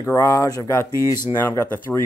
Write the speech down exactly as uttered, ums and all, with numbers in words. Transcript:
Garage, I've got these, and then I've got the three.